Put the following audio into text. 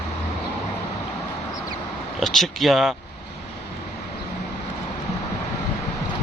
Ya çık ya.